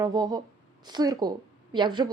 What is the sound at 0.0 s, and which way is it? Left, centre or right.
A woman's voice, centre.